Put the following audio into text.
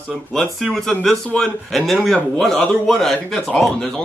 Let's see what's in this one. And then we have one other one, and I think that's all. And there's only